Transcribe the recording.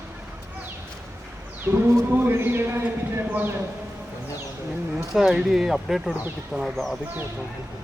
2 2 ready रहना है, पीछे बॉल है। ನಿಮ್ಮ insta ID update ಹೊಡ್ಬೇಕಿತ್ತು, ಅದು ಅದಕ್ಕೆ.